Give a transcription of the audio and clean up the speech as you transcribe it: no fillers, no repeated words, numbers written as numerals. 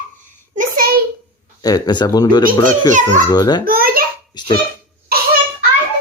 Mesela Evet, mesela bunu böyle bırakıyorsunuz böyle. Böyle İşte hep aynı.